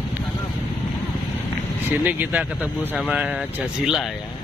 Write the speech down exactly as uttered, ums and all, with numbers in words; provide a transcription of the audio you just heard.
Sini kita ketemu sama Jazila ya.